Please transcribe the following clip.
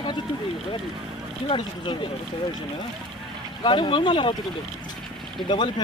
गाडी वळून आल्या राव तिकडे. डबल.